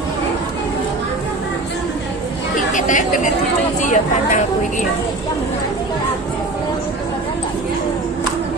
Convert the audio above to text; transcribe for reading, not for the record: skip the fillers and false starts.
Iki kita kena dicuci ya bantalku iki ya.